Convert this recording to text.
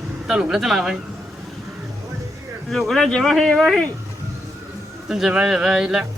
તો લુગડા ચમ આવે? લુગડા જેવા હે એવા હે. તું જવા જવા એટલે.